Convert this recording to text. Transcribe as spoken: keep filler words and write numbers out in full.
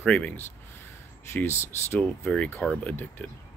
Cravings. She's still very carb addicted.